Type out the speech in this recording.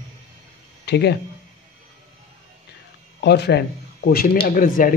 ठीक है। और फ्रेंड क्वेश्चन में अगर z